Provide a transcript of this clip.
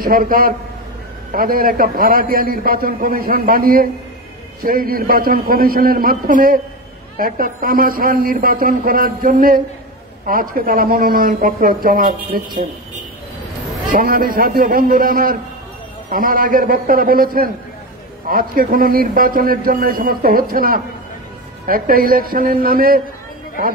সরকার তাদের একটা ভাড়াটিয়া নির্বাচন কমিশন বানিয়ে সেই নির্বাচন কমিশনের মাধ্যমে একটা তামাশার নির্বাচন করার জন্য আজকে তারা মনোনয়নপত্র জমা দিচ্ছেন। সংগ্রামী সাথী বন্ধুরা আমার আগের বক্তারা বলেছেন, আজকে কোনো নির্বাচনের জন্য এই সমস্ত হচ্ছে না। একটা ইলেকশনের নামে।